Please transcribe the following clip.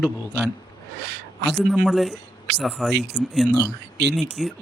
കൊണ്ടുപോകാൻ അത് നമ്മളെ സഹായിക്കും എന്ന് എനിക്ക്.